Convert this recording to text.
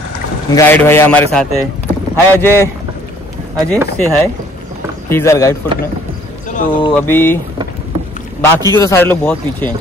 Guide भैया हमारे साथ है। Hi Ajay, Ajay say hi, he is our guide for tonight. तो अभी बाकी के तो सारे लोग बहुत पीछे हैं।